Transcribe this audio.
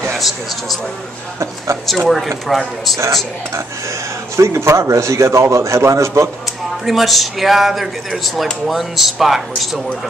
Desk is just like, it's a work in progress, let's say. Speaking of progress, you got all the headliners booked? Pretty much, yeah, there's like one spot we're still working.